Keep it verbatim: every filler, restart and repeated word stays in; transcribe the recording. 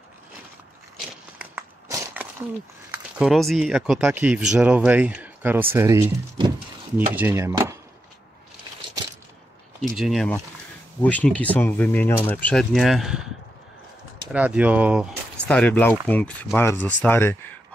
Korozji jako takiej wżerowej w karoserii nigdzie nie ma. Nigdzie nie ma. Głośniki są wymienione przednie. Radio, stary Blaupunkt, bardzo stary.